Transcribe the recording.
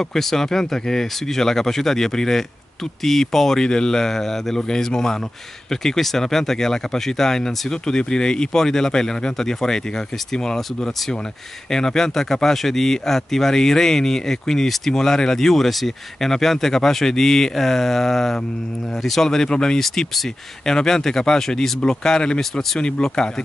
Questa è una pianta che si dice ha la capacità di aprire tutti i pori dell'organismo umano, perché questa è una pianta che ha la capacità innanzitutto di aprire i pori della pelle, è una pianta diaforetica che stimola la sudorazione, è una pianta capace di attivare i reni e quindi di stimolare la diuresi, è una pianta capace di risolvere i problemi di stipsi, è una pianta capace di sbloccare le mestruazioni bloccate.